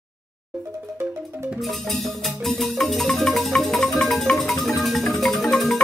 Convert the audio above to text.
(no speech)